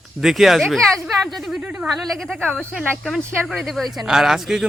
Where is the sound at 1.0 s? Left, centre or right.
Centre.